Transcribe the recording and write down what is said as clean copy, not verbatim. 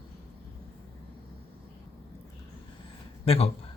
দেখো।